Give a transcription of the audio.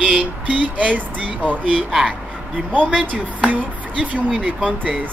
In PSD or AI. The moment you feel if you win a contest.